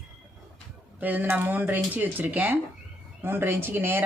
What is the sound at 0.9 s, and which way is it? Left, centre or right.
Speech, right.